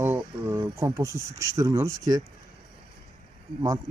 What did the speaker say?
O kompostu sıkıştırmıyoruz ki.